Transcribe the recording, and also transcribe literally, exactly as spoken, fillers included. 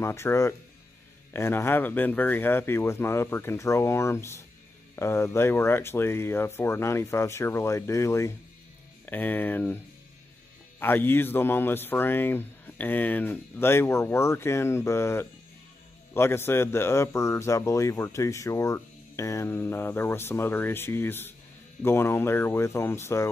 My truck, and I haven't been very happy with my upper control arms. Uh, they were actually uh, for a ninety-five Chevrolet Dually, and I used them on this frame, and they were working, but like I said, the uppers I believe were too short, and uh, there was some other issues going on there with them. So.